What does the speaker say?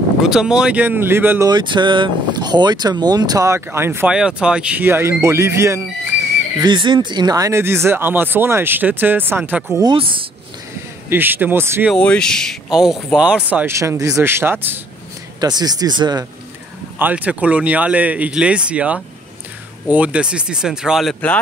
Guten Morgen, liebe Leute. Heute Montag, ein Feiertag hier in Bolivien. Wir sind in einer dieser Amazonas-Städte, Santa Cruz. Ich demonstriere euch auch Wahrzeichen dieser Stadt. Das ist diese alte koloniale Iglesia und das ist die zentrale Platz.